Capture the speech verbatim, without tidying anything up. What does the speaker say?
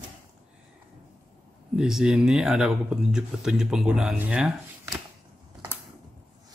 Di sini ada buku petunjuk, petunjuk penggunaannya.